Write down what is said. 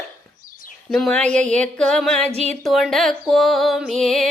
न माय एक माझी तोंड कोमे.